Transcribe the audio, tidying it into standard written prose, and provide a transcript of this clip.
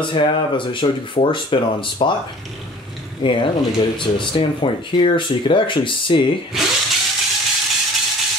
Does have, as I showed you before, spin on spot. And let me get it to a standpoint here so you could actually see.